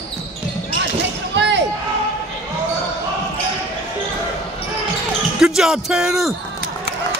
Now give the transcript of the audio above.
Come on, take it away. Good job, Tanner.